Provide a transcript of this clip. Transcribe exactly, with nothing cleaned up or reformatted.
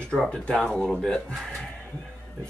Just dropped it down a little bit. It